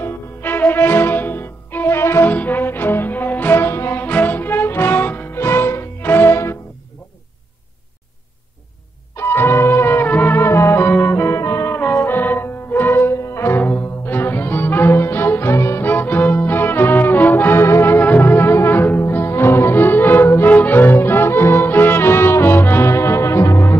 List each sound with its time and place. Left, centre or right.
0.0 s music: left
2.2 s music: left
4.0 s music: left
9.1 s music: left
10.9 s music: left
11.9 s music: left
12.9 s music: left
15.8 s music: left